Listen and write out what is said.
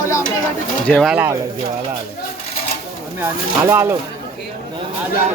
जेवायला आलो, जेवायला आलो, आलो आलो.